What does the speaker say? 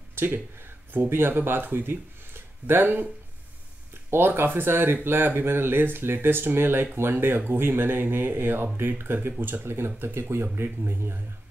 ठीक है, वो भी यहाँ पे बात हुई थी। Then और काफ़ी सारे रिप्लाई अभी मैंने लेटेस्ट में like 1 day अगो ही मैंने इन्हें अपडेट करके पूछा था, लेकिन अब तक के कोई अपडेट नहीं आया।